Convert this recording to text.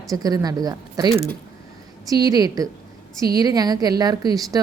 പച്ചക്കറി നടുക, അത്രയേ ഉള്ളൂ. ചീരയിട്ട്, ചീര ഞങ്ങൾക്ക് എല്ലാവർക്കും ഇഷ്ടം.